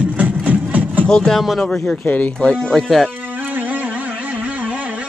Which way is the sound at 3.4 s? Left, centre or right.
Right.